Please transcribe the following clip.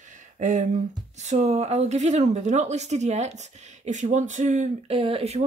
So I'll give you the number. They're not listed yet. If you want to